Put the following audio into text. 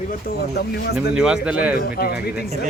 ಇವತ್ತು ತಮ್ಮ ನಿಮ್ಮ ನಿವಾಸದಲ್ಲೇ ಮೀಟಿಂಗ್ ಆಗಿದೆ.